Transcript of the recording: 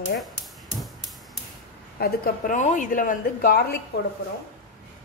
அதுக்கப்புறம் இதில் வந்து கார்லிக் போட போகிறோம்.